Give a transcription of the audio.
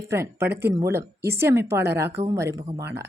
Friend படத்தின் மூலம் இசையமைப்பாளராகவும் அறிமுகமானார்.